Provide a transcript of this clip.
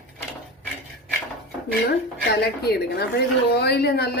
ഒന്ന് കലക്കിയെടുക്കണം. അപ്പോൾ ഇത് ഓയിൽ നല്ല